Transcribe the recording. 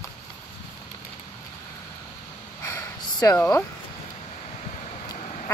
So,